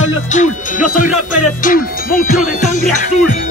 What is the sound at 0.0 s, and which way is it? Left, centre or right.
Speech, left.